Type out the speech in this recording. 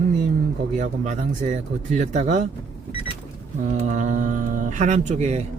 형님 거기하고 마당새 거 들렸다가 하남 쪽에.